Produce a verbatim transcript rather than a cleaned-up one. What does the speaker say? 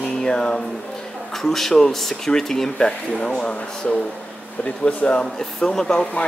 Um, crucial security impact, you know. Uh, so, but it was um, a film about my.